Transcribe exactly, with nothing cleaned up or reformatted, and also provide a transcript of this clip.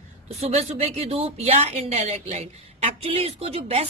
तो सुबह सुबह की धूप या indirect light. Actually इसको जो बेस्ट।